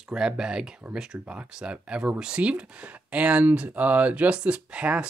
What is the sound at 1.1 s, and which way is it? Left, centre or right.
Speech, right.